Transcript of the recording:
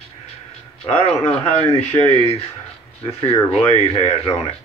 But I don't know how many shades this here blade has on it.